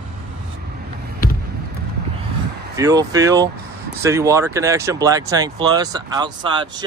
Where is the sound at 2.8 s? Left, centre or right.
Centre.